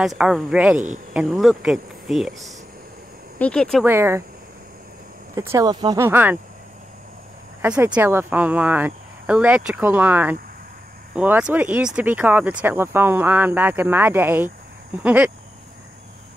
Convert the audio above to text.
Are ready, and look at this. Let me get to where the telephone line, I say telephone line, electrical line. Well, that's what it used to be called, the telephone line back in my day.